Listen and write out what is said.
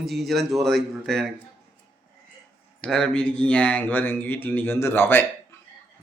மூஞ்சி கிஞ்சிலாம் சோறு ஆக்கி விட்டுட்டேன் எனக்கு. எல்லோரும் எப்படி இருக்கீங்க? இங்கே பாருங்க, எங்கள் வீட்டில் இன்றைக்கி வந்து ரவை.